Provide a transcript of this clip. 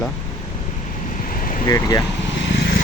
भेट घ्या.